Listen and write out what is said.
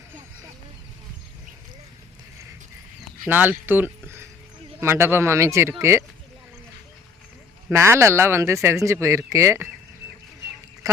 4 தூண் மண்டபம் அமைஞ்சிருக்கு. மேலெல்லாம் வந்து செதஞ்சு போயிருக்கு.